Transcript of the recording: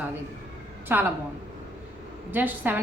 కాదు ఇది, చాలా బాగుంది. జస్ట్ 7.